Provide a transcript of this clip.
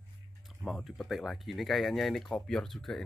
Mau dipetik lagi. Ini kayaknya ini kopior juga.